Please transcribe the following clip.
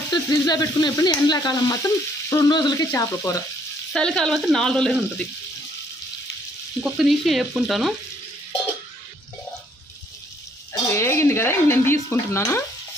ఫ్రిడ్జ్లో పెట్టుకునేప్పుడు ఎండాకాలం మాత్రం 2 రోజులకే చేపల కూర, చలికాలం అయితే 4 రోజులే ఉంటుంది. ఇంకొక నిమిషం వేపుకుంటాను. అది వేగింది కదా, ఇంక నేను తీసుకుంటున్నాను.